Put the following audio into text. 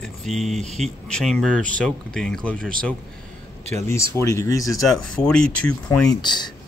The heat chamber soak, the enclosure soak, to at least 40 degrees. It's at 42.